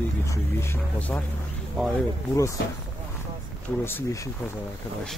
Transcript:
Geçiyor Yeşil Pazar. Aa evet, burası. Burası Yeşil Pazar arkadaşlar.